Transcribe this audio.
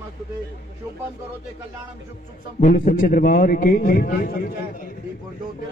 शुभम करोति कल्याणम सुख सुख। बोलो सच्चे दरबार की।